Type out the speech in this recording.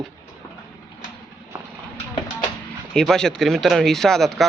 ही पहा शेतकरी मित्रांनो, ही 6 दात.